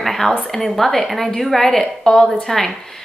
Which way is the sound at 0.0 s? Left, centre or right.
Centre.